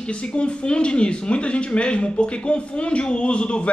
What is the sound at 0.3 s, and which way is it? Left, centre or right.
Speech, left.